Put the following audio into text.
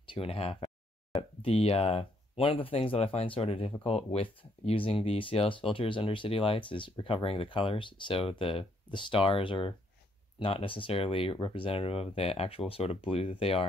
2.5. One of the things that I find sort of difficult with using the CLS filters under CityLights is recovering the colors. So the stars are not necessarily representative of the actual sort of blue that they are.